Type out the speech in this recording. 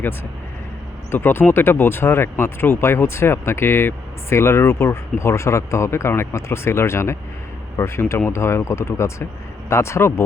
ঠিক আছে? তো প্রথমত এটা বোঝার একমাত্র উপায় হচ্ছে আপনাকে সেলারের উপর ভরসা রাখতে হবে, কারণ একমাত্র সেলার জানে পারফিউমটার মধ্যে অয়েল কতটুকু আছে। তাছাড়াও।